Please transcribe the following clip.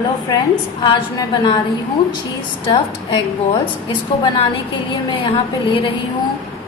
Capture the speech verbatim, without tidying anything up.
Hello friends, आज मैं बना रही हूँ चीज़ stuffed egg balls. इसको बनाने के लिए मैं यहाँ पे ले रही हूँ।